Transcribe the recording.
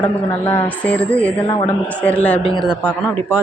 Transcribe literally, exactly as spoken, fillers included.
உடம்புக்கு நல்லா சேருது, எதெல்லாம் உடம்புக்கு சேரலை அப்படிங்கிறத பார்க்கணும். அப்படி.